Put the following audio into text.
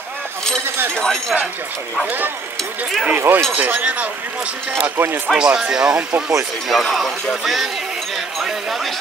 Vyhojte. A koniec Slováci, a on po poľsky.